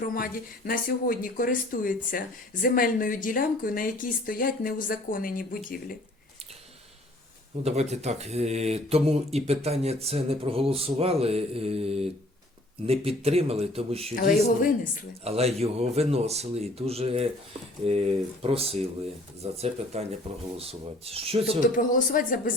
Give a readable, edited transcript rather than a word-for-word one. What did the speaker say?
Громаді на сьогодні користується земельною ділянкою, на якій стоять неузаконені будівлі. Ну, давайте так. Тому і питання це не проголосували, не підтримали, тому що дійсно, Але його винесли. Але його виносили і дуже просили за це питання проголосувати. Що Тобто проголосувати за